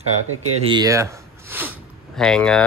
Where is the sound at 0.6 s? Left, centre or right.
Centre.